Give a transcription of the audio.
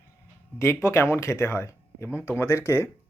দেখবো কেমন খেতে হয় এবং তোমাদেরকে।